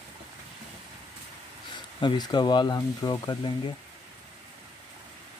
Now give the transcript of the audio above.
अब इसका वाल हम ड्रॉ कर लेंगे।